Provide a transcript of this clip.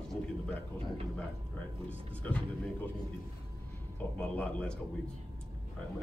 Mookie in the back, Coach Mookie in the back, right? With this discussion that me and Coach Mookie talked about a lot the last couple weeks. Right? I'm gonna